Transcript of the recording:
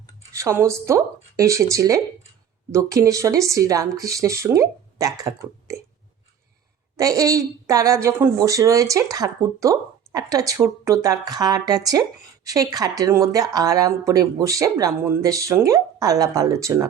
সমস্ত এসেছিলেন দক্ষিণেশ্বরে শ্রীরামকৃষ্ণের সঙ্গে দেখা করতে। তাই এই তারা যখন বসে রয়েছে, ঠাকুর তো একটা ছোট্ট তার খাট আছে, সেই খাটের মধ্যে আরাম করে বসে ব্রাহ্মণদের সঙ্গে আলাপ আলোচনা।